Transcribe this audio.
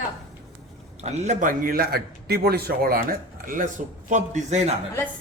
നല്ല ഭംഗിയുള്ള അടിപൊളി ഷോളാണ്. നല്ല സൂപ്പർ ഡിസൈൻ ആണ്. നല്ല.